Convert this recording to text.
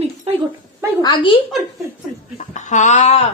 My God, my God. आगी। हाँ।